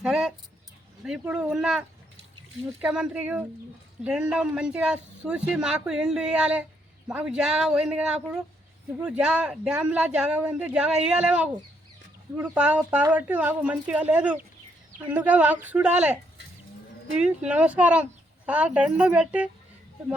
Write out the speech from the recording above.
సరే, ఇప్పుడు ఉన్న ముఖ్యమంత్రికి దండం మంచిగా చూసి మాకు ఇండ్లు ఇవ్వాలి. మాకు జాగా పోయింది కదా అప్పుడు, ఇప్పుడు డ్యాంలా జాగా పోయింది, జాగా ఇవ్వాలి మాకు. ఇప్పుడు కాబట్టి మాకు మంచిగా లేదు, అందుకే మాకు చూడాలి. ఇది నమస్కారం సార్, దండం పెట్టి.